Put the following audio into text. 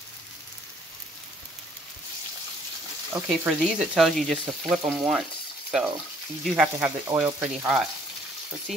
Okay, for these it tells you just to flip them once. So you do have to have the oil pretty hot. But see